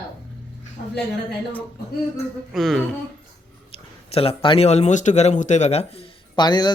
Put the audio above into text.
आपल्या घरात आहे ना मग. चला, पाणी ऑलमोस्ट गरम होतंय बघा. पाण्याला.